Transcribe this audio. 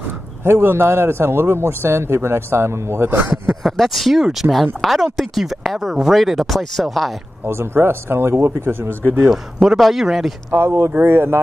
Hey, with a 9 out of 10, a little bit more sandpaper next time and we'll hit that 10. That's huge, man. I don't think you've ever rated a place so high. I was impressed. Kind of like a whoopee cushion. It was a good deal. What about you, Randy? I will agree, a 9.